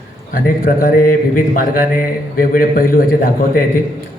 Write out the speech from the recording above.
अनेक प्रकारे विविध मार्गाने वेगवेगळे पैलू याचे दाखवता येतील.